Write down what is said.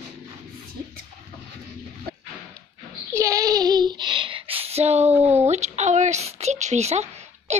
Seat. Yay! So, which our Stitch Risa?